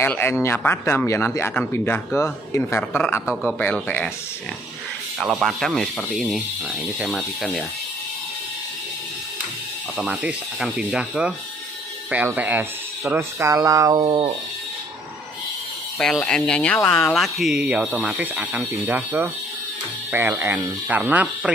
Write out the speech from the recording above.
PLN-nya padam ya nanti akan pindah ke inverter atau ke PLTS ya. Kalau padam ya seperti ini. Nah, ini saya matikan ya. Otomatis akan pindah ke PLTS. Terus kalau PLN-nya nyala lagi ya otomatis akan pindah ke PLN, karena